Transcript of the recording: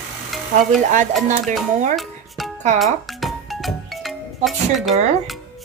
I will add another more cup of sugar.